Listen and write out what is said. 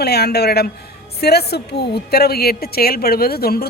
ஆண்டவரிடம் சிரசு பூ உத்தரவு கேட்டு செயல்படுவது தொன்று.